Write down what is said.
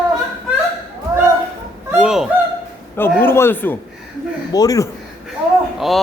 뭐야? 야, 뭐로 맞았어? 머리로. 아.